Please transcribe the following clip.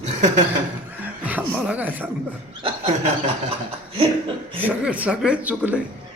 आम्हाला काय सांगता, सगळे सगळेच चुकले.